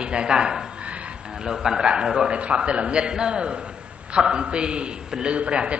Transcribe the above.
ដែរតើលោកកន្តរៈនរកដែលធ្លាប់តែល្ងិតនៅផុតពីពន្លឺព្រះអាទិត្យ។